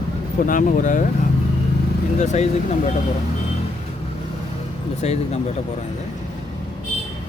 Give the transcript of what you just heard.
இப்போ நாம் ஒரு இந்த சைஸுக்கு நம்ம வெட்ட போகிறோம். இந்த சைஸுக்கு நம்ம வெட்ட போகிறோம். இது.